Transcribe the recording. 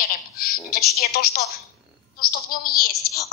Ну, точнее, то, что в нем есть.